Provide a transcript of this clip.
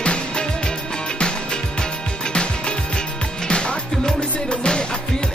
I can only say the way I feel.